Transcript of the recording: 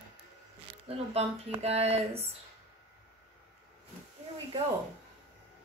Little bump, you guys. Here we go.